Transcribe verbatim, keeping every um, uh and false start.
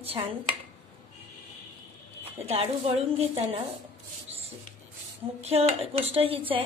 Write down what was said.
छान. लाडू वळून घेताना मुख्य गोष्ट हीच आहे.